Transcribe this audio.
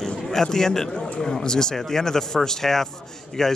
At the end, I was going to say, at the end of the first half, you guys